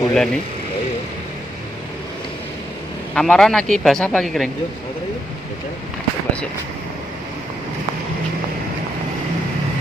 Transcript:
Bulan nih. Iya. Amaran aki basah apa aki kering? Yo, santai yuk. Coba sih.